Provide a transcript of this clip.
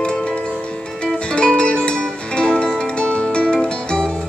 (no speech)